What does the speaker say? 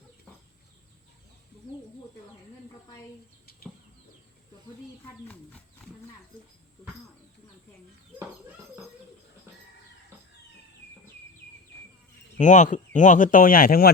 บ่ฮู้ ฮู้แต่ว่าให้เงินเขาไปก็พอดี 1,000 ทั้งน้ำตุกน้อย ทั้งน้ำแข็ง งัวคือโตใหญ่แท้ งัว